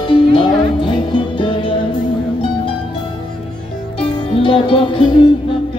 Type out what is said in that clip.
Là thay cuộc đời anh, là quá khứ.